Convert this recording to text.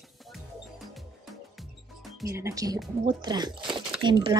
Miren, aquí hay otra en blanco.